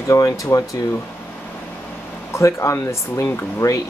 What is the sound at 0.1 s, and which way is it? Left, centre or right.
Speech, left.